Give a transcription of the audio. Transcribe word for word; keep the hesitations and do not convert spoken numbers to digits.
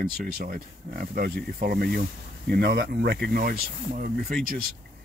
Suicide. Uh, for those of you who follow me, you'll you know that and recognise my ugly features.